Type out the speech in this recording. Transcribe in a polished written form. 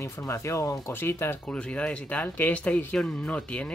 Información, cositas, curiosidades y tal, que esta edición no tiene.